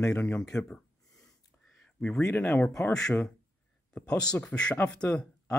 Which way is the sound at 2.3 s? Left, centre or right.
Left.